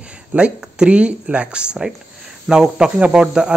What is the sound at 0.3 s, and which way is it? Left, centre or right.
Speech, centre.